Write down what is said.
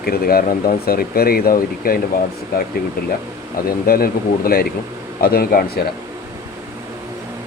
കാരണം എന്താണെന്ന് വെച്ചാൽ റിപ്പയർ ചെയ്താൽ ഒരിക്കലും അതിന്റെ വാട്ട്സ് കറക്റ്റ് കിട്ടില്ല. അത് എന്തായാലും ചിലപ്പോൾ കൂടുതലായിരിക്കും. അത് നിങ്ങൾക്ക് കാണിച്ചു തരാം.